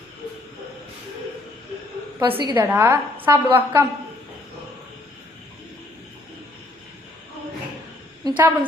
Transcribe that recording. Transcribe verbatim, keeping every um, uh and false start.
பசிக்குதாடா? சாப்பிடு வா, கம். ம், சாப்பிடுங்க.